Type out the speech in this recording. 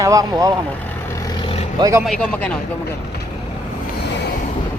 Hawak mo, hawak mo. O, ikaw mag-ano, ikaw mag-ano.